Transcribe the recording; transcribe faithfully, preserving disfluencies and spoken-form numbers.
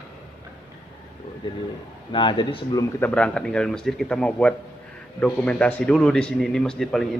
Tuh, jadi, nah jadi sebelum kita berangkat ninggalin masjid, kita mau buat dokumentasi dulu di sini. Ini masjid paling indah.